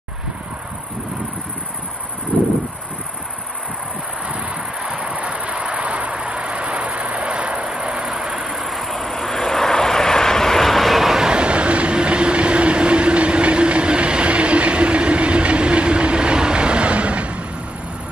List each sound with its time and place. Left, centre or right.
2.3 s a sound: left
4.8 s a sound: right
5.1 s vehicle: right
8.2 s vehicle: centre
8.5 s vehicle: centre
11.2 s train: right